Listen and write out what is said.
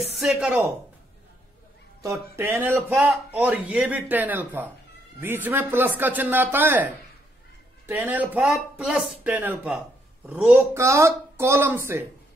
इससे करो तो टेन अल्फा और ये भी टेन अल्फा, बीच में प्लस का चिन्ह आता है, tan alpha plus tan alpha, row का कॉलम से।